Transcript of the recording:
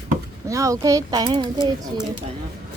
Nyob hauv koj ib tais thiaj tsis.